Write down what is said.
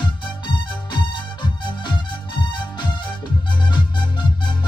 (no speech)